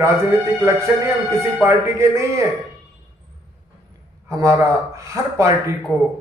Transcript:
राजनीतिक लक्ष्य नहीं, हम किसी पार्टी के नहीं है। हमारा हर पार्टी को।